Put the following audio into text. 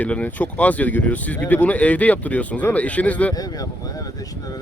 Yerlerini çok az yer görüyoruz. Siz bir de bunu evde yaptırıyorsunuz ama eşinizle Ev yapımı, evet, eşimle.